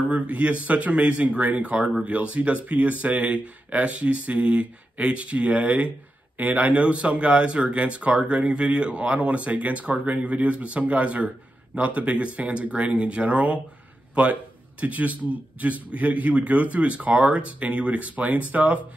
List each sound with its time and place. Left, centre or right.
0.1 s speech: right